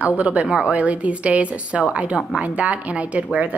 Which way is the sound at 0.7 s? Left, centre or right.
Right.